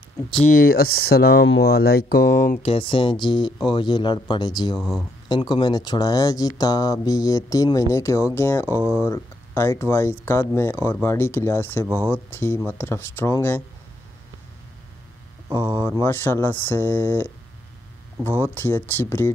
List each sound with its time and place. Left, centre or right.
0.5 s speech: left
2.6 s speech: left
4.7 s speech: centre
5.3 s speech: centre
15.5 s speech: centre
15.9 s speech: centre
18.4 s speech: centre